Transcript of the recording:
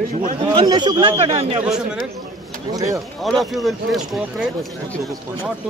مےٚ چھُکھ نا کَڑان نٮ۪بر۔ All of you will please cooperate. Not to.